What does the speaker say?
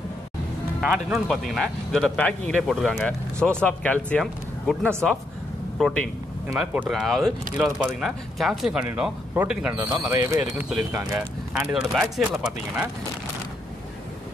And இன்னொன்று பார்த்தீங்கன்னா இதோட பேக்கிங்லேயே போட்டிருக்காங்க, source of calcium, goodness of protein இந்த மாதிரி போட்டிருக்காங்க. அதாவது இதில் வந்து பார்த்தீங்கன்னா கால்சியம் கண்டென்ட்டும் ப்ரோட்டீன் கண்டென்ட்டும் நிறையவே இருக்குன்னு சொல்லியிருக்காங்க. அண்ட் இதோட பேக் சைடில் பார்த்தீங்கன்னா